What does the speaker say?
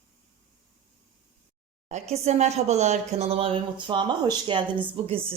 Herkese merhabalar, kanalıma ve mutfağıma hoş geldiniz. Bugün